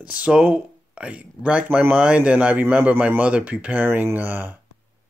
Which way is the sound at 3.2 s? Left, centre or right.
Right.